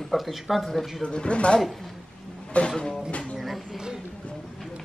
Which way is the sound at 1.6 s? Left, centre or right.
Centre.